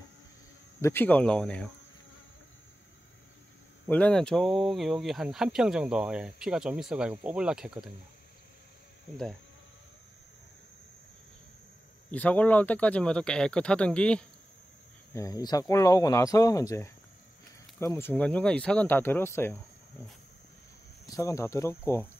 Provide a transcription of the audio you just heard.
늪이가 올라오네요. 원래는 저기 여기 한 한 평 정도, 예, 피가 좀 있어가지고 뽑으려고 했거든요. 근데 이삭 올라올 때까지만 해도 깨끗하던 게, 예, 이삭 올라오고 나서 이제 뭐 중간중간 이삭은 다 들었어요. 예, 이삭은 다 들었고.